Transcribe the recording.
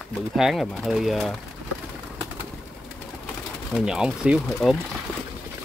Bự tháng rồi mà hơi nhỏ một xíu, hơi ốm.